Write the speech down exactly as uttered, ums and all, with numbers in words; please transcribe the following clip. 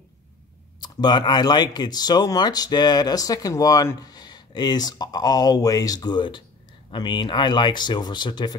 But I like it so much that a second one is always good. I mean, I like silver certificates.